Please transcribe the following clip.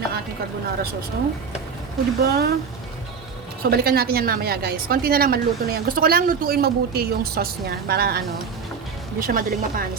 Ng ating carbonara sauce. Oh. O, diba? So, balikan natin yan mamaya, guys. Konti na lang, maluluto na yan. Gusto ko lang lutuin mabuti yung sauce niya para ano, hindi siya madaling mapanis.